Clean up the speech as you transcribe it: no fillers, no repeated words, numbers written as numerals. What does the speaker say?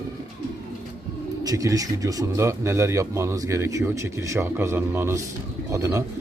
Çekiliş videosunda neler yapmanız gerekiyor çekilişe hak kazanmanız adına.